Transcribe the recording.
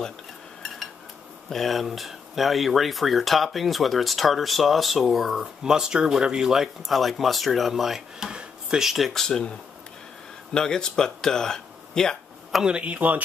And now you're ready for your toppings, whether it's tartar sauce or mustard, whatever you like. I like mustard on my fish sticks and nuggets, but yeah, I'm going to eat lunch.